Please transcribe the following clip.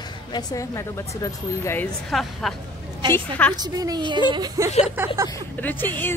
वैसे मैं तो बदसूरत हुई गाइज। ऐसा कुछ भी नहीं है। Ruchi.